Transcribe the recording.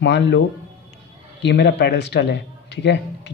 मान लो ये मेरा पेडस्टल है, ठीक है।